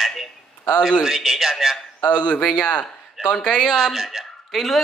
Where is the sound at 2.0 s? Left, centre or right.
Left.